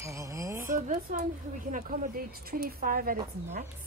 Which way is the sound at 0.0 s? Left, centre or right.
Centre.